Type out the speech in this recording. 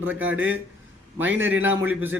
Record, minor இனாம் ஒழிப்பு.